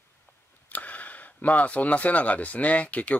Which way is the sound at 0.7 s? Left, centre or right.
Left.